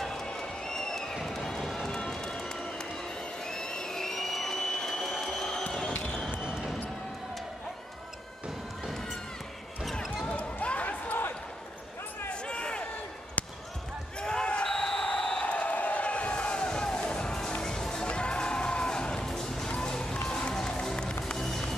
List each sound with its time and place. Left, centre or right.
0.3 s crowd: centre
1.1 s music: centre
1.9 s music: centre
3.4 s a sound: centre
5.0 s train: centre
10.2 s basketball bounce: left
12.4 s a sound: left
14.2 s basketball bounce: left
15.0 s a sound: centre
15.4 s music: left; by 19.7 s centre
19.8 s run: centre
20.3 s music: centre